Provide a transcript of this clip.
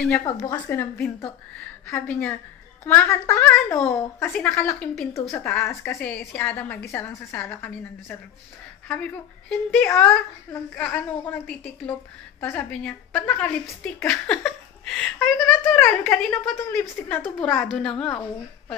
Niya, pagbukas ko ng pinto, sabi niya, "Kumakanta ka, ano?" Kasi nakalock yung pinto sa taas. Kasi si Adam mag-isa lang sa sala, kami nandun sa loob. Sabi ko, "Hindi ah." Nagtitiklop. Tapos sabi niya, "Ba't naka-lipstick ka?" Sabi ko, "Natural. Kanina pa tong lipstick na to, burado na nga, oh."